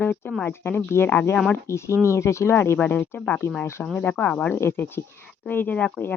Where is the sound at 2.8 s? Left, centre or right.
Left.